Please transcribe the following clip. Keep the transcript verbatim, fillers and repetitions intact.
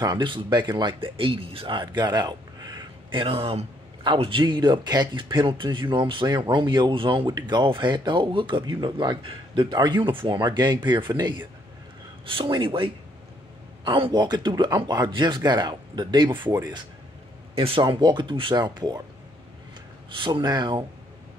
Time. This was back in like the eighties. I had got out. And um, I was G'd up, khakis, Pendletons, you know what I'm saying? Romeo's on with the golf hat, the whole hookup, you know, like the, our uniform, our gang paraphernalia. So anyway, I'm walking through the, I'm, I just got out the day before this. And so I'm walking through South Park. So now